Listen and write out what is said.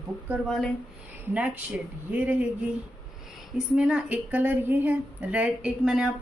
Book करवा लें। Next shade ये रहेगी। इसमें ना एक कलर ये है रेड, एक मैंने आपको।